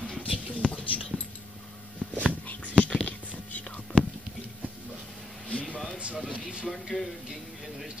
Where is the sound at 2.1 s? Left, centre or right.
Left.